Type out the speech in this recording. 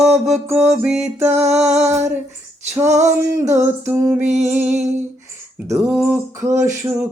কবিতার ছন্দ তুমি, দুঃখ সুখ।